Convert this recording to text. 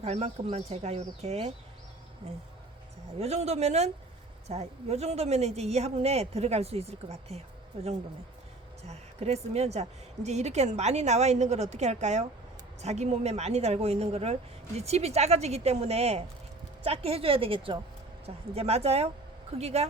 갈 만큼만 제가 요렇게, 네. 자, 요 정도면은, 자, 요 정도면은 이제 이 화분에 들어갈 수 있을 것 같아요. 요 정도면. 자, 그랬으면, 자, 이제 이렇게 많이 나와 있는 걸 어떻게 할까요? 자기 몸에 많이 달고 있는 거를 이제 집이 작아지기 때문에 작게 해줘야 되겠죠. 자, 이제 맞아요? 크기가?